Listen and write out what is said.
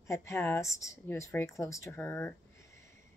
had passed. He was very close to her.